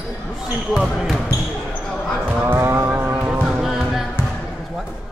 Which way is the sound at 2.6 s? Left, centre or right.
Right.